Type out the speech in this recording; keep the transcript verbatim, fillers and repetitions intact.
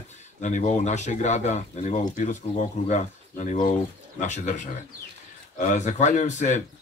Na nivou našeg grada, na nivou Pirotskog okruga, na nivou naše države. Zahvaljujem se.